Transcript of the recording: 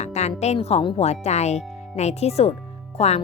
การเต้นของหัวใจ ในที่สุดความ